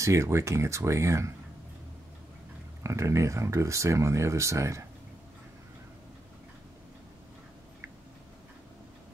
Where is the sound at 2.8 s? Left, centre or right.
Right.